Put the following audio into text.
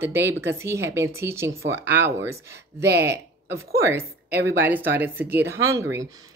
The day, because he had been teaching for hours, that of course everybody started to get hungry.